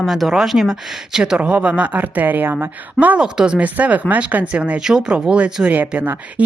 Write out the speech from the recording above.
Дорожніми чи торговими артеріями. Мало хто з місцевих мешканців не чув про вулицю Рєпіна.